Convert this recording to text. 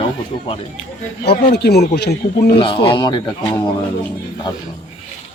হতেও পারে। আপনারা কি মনে করছেন কুকুর নিয়ে এসছে? না, আমার এটা কোনো মনে ধারণা নেই।